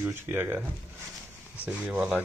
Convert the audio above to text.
Use किया गया है। जैसे ये वाला।